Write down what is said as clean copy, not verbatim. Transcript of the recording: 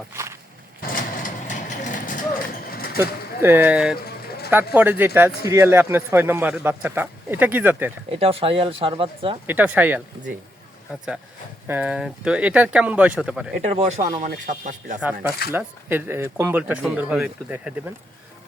তো তারপরে যেটা সিরিয়ালে আপনার 6 নম্বর বাচ্চাটা, এটা কি জাতের? এটাও সাইয়াল ষাঁড় বাচ্চা। এটাও সাইয়াল। জি। আচ্ছা, তো এটার কেমন বয়স হতে পারে? এটার বয়স আনুমানিক 7 মাস প্লাস। 7 মাস প্লাস। এর কম্বলটা সুন্দরভাবে একটু দেখা দেবেন।